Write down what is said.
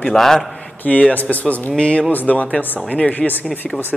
Pilar que as pessoas menos dão atenção. Energia significa você